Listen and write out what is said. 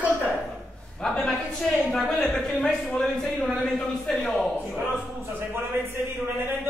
Coltello. Vabbè, ma che c'entra? Quello è perché il maestro voleva inserire un elemento misterioso. Sì, però scusa, se voleva inserire un elemento